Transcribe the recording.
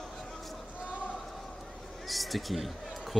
Sticky.